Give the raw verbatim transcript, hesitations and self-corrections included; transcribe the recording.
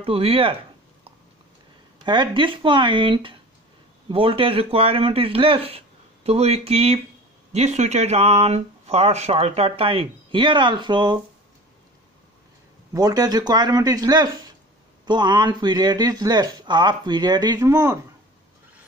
To here. At this point, voltage requirement is less, so we keep these switches on for shorter time. Here also, voltage requirement is less, so on period is less, off period is more.